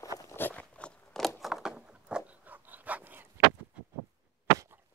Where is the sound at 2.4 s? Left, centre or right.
Right.